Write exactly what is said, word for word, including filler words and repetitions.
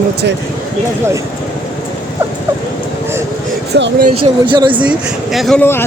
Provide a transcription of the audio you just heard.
হচ্ছে মিরাজ ভাই। তো আমরা এসে বসে রয়েছি, এখনও।